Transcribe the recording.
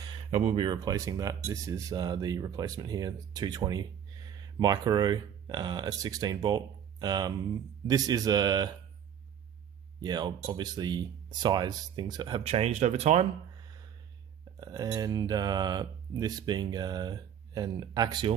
I will be replacing that. This is the replacement here, 220 micro at 16 volt. This is a, yeah, obviously size things have changed over time, and this being an axial.